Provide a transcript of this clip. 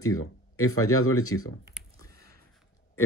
He fallado el hechizo.